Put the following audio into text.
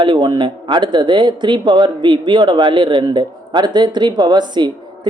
1. அடுத்தது 3 power B, பியோட value 2. அடுத்து 3 பவர் சி.